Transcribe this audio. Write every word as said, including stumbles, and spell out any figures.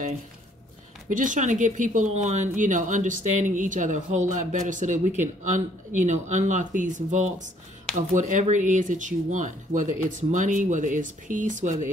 We're just trying to get people on, you know, understanding each other a whole lot better so that we can, un, you know, unlock these vaults of whatever it is that you want, whether it's money, whether it's peace, whether